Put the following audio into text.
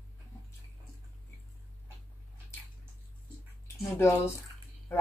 Noodles.